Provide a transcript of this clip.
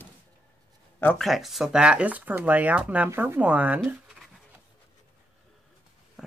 Okay, so that is for layout number 1.